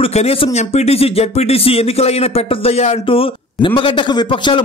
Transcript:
కనీసం MPTC, ZPTC ఎన్నికలైనా పెట్టొద్దయ్యా అంటూ నిమ్మగడ్డకు విపక్షాలు.